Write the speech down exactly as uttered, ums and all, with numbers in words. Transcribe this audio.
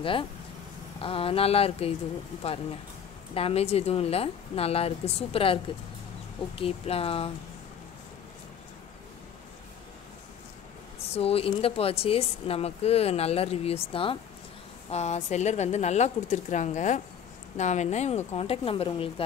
நல்லா இருக்குது. இதுவும் பாருங்கள், டேமேஜ் எதுவும் இல்லை, நல்லா இருக்குது, சூப்பராக இருக்குது. ஓகே, ஸோ இந்த பர்ச்சேஸ் நமக்கு நல்ல ரிவ்யூஸ் தான். செல்லர் வந்து நல்லா கொடுத்துருக்குறாங்க. நான் வேணால் இவங்க காண்டாக்ட் நம்பர் உங்களுக்கு.